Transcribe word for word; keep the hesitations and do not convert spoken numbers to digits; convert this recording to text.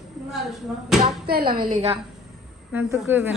ডাকতে এলাম এলিগা না তো কইবেন।